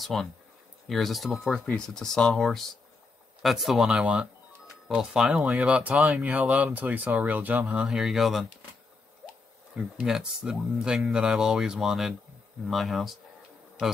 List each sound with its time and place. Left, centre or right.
0.0 s speech: centre
1.5 s speech: centre
3.9 s speech: centre
5.7 s speech: right
7.8 s speech: centre
10.0 s speech: centre